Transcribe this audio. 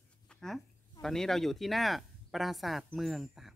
ฮะตอนนี้เราอยู่ที่หน้าปราสาทเมืองตาก